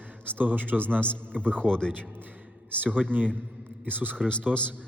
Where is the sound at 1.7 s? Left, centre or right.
Centre.